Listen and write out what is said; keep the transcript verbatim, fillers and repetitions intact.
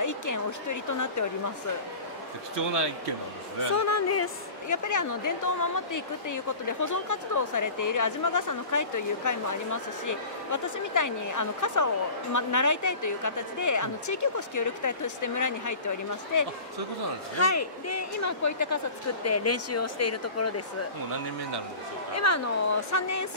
一軒お一人となっております。貴重な一軒なんですね。そうなんです。やっぱりあの伝統を守っていくっていうことで保存活動をされている安島傘の会という会もありますし、私みたいにあの傘を、ま、習いたいという形であの地域おこし協力隊として村に入っておりまして。あ、そういうことなんですね。はい。で、今こういった傘作って練習をしているところです。もう何年目になるんでしょうか。今あのさんねん。